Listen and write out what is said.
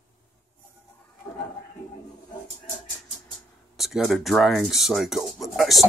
It's got a drying cycle, but I